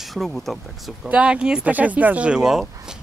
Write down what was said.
Ślubu tą taksówką. I to Tak, jest taka się zdarzyło.